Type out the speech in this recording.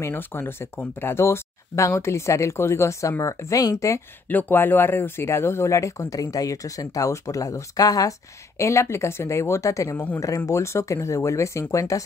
Menos cuando se compra dos. Van a utilizar el código SUMMER20, lo cual lo va a reducir a $2.38 por las dos cajas. En la aplicación de Ibotta tenemos un reembolso que nos devuelve 50